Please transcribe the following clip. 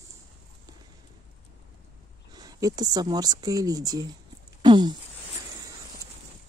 Это самарская Лидия.